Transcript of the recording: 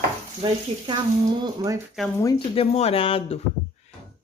Vai ficar muito demorado.